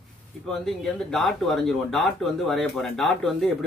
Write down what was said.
இப்போ வந்து இங்கேருந்து டாட் வரைஞ்சிருவோம். டாட் வந்து வரைய போகிறேன். டாட் வந்து எப்படி